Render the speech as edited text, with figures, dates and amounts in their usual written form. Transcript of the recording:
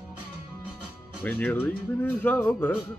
When your leaving is over.